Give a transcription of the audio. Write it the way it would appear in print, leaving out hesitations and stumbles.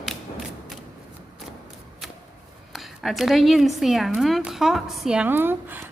อาจจะได้ยินเสียงเคาะเสียง